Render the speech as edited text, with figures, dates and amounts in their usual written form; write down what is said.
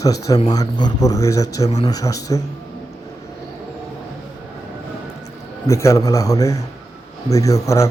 আস্তে আস্তে মাঠ ভরপুর হয়ে যাচ্ছে, মানুষ আসছে। বিকালবেলা হলে ভিডিও করা।